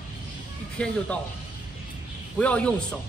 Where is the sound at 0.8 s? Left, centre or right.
Centre.